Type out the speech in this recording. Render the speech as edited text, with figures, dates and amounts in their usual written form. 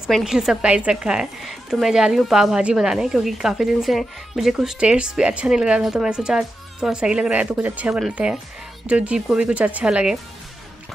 Husband के लिए surprise रखा है। तो मैं जा रही हूँ पाव भाजी बनाने, क्योंकि काफ़ी दिन से मुझे कुछ टेस्ट भी अच्छा नहीं लग रहा था, तो मैं सोचा थोड़ा सही लग रहा है तो कुछ अच्छा बनाते हैं जो जीभ को भी कुछ अच्छा लगे।